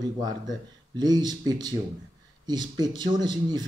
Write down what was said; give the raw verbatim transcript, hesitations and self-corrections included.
Riguarda le ispezioni. Ispezione significa.